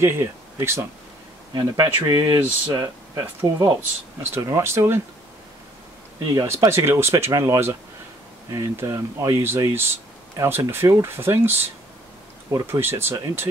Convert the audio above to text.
Get here, excellent. And the battery is about 4 volts. That's doing alright still then. There you go, it's basically a little spectrum analyzer. And I use these out in the field for things. All the presets are empty.